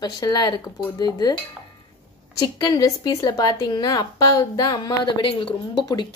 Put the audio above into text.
ஸ்பெஷலாக இருக்க போகுது இது. சிக்கன் ரெசிபீஸில் பார்த்தீங்கன்னா அப்பாவுக்கு தான் அம்மாவை விட எங்களுக்கு ரொம்ப பிடிக்கும்.